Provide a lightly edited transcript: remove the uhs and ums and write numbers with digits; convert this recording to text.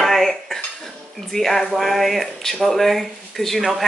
My DIY Chipotle, because you know